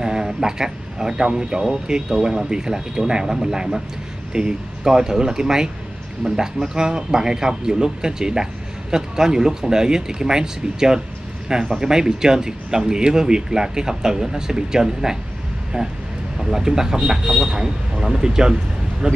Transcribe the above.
Đặt á, ở trong cái chỗ cái cơ quan làm việc hay là cái chỗ nào đó mình làm á, thì coi thử là cái máy mình đặt nó có bằng hay không. Nhiều lúc các chị đặt có nhiều lúc không để ý thì cái máy nó sẽ bị chênh ha, và cái máy bị chênh thì đồng nghĩa với việc là cái hộp từ nó sẽ bị chênh như thế này ha, hoặc là chúng ta không đặt không có thẳng, hoặc là nó bị chênh.